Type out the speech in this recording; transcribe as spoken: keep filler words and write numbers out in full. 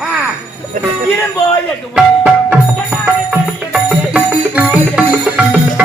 இரும்போ எங்கு ஒளியும்? என்னன்னு தெரியலையே. இரும்போ எங்கு ஒளியும்?